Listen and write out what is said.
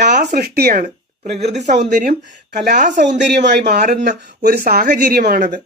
കലാസൃഷ്ടിയാണ്. പ്രകൃതി സൗന്ദര്യം കലാസൗന്ദര്യമായി മാറുന്ന ഒരു സാഹചര്യമാണത്.